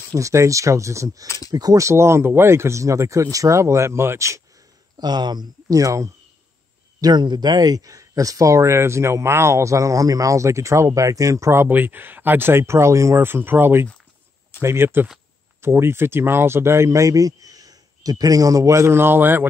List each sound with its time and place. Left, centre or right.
0.1 s speech: right
1.5 s speech: right
1.9 s speech: right
4.9 s speech: right
5.7 s speech: right
7.0 s speech: right
11.7 s speech: right
13.2 s speech: right